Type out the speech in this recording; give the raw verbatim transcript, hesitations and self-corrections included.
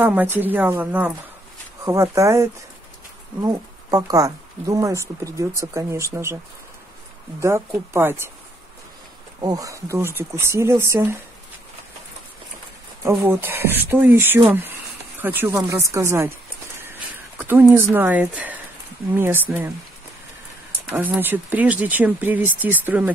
Материала нам хватает. Ну, пока. Думаю, что придется, конечно же, докупать. Ох, дождик усилился. Вот, что еще хочу вам рассказать. Кто не знает, местные. Значит, прежде чем привезти стройматериал,